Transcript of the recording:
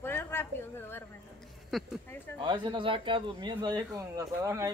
Por eso rápido se duerme, ¿no? A ver si no se va a quedar durmiendo ahí con la sabana ahí.